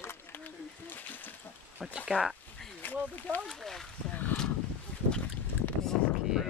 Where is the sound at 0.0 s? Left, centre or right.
Left.